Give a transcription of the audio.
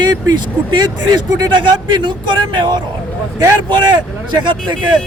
20 কোটি 30 কোটি টাকা বিনিয়োগ করে মেয়র হন, এরপরে সেখান থেকে।